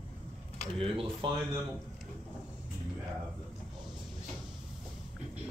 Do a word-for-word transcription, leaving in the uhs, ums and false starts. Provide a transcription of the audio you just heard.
Are you able to find them? Do you have them?